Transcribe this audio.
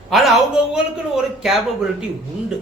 ஆனால் அவங்கவுங்களுக்குன்னு ஒரு கேப்பபிலிட்டி உண்டு.